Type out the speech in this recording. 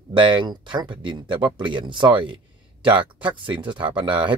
แดงทั้งแผ่นดินแต่ว่าเปลี่ยนสร้อยจากทักษิณสถาปนาให้